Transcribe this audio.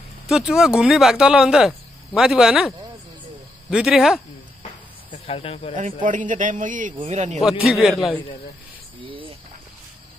त्यो चुवा घुम्ने भाग तल हो नि त, माथि भएन दुई त्रिखा। अनि पड्किन्छ टाइममा कि घुमिरहने कति बेर लाग्यो।